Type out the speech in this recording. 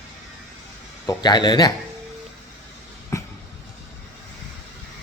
ตกใจเลยเนี่ย